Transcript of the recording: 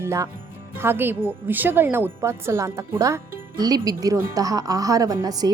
ಇಲ್ಲ. ಹಾಗೆ ಇವು ವಿಷಗಳನ್ನ ಉತ್ಪಾದಿಸಲ್ಲ ಅಂತ ಕೂಡ. ಅಲ್ಲಿ ಬಿದ್ದಿರುವಂತಹ ಆಹಾರವನ್ನು.